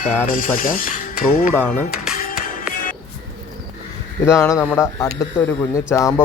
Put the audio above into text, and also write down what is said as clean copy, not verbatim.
പാരൻസൊക്കെ പ്രൂഡാണ്. ഇതാണ് നമ്മുടെ അടുത്തൊരു കുഞ്ഞ് ചാമ്പ.